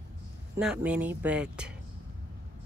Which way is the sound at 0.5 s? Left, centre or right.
Centre.